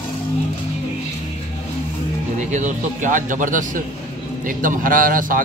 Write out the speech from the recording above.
ये देखिए दोस्तों क्या ज़बरदस्त एकदम हरा हरा साग।